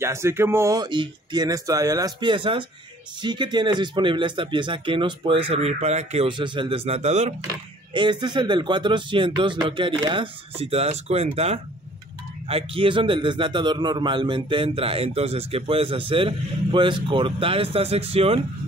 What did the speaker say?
Ya se quemó y tienes todavía las piezas. Sí que tienes disponible esta pieza que nos puede servir para que uses el desnatador. Este es el del 400, lo que harías, si te das cuenta, aquí es donde el desnatador normalmente entra. Entonces, ¿qué puedes hacer? Puedes cortar esta sección.